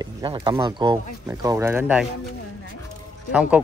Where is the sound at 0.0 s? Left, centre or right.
Centre.